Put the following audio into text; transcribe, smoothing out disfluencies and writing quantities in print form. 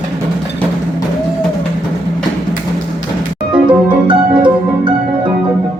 (no speech)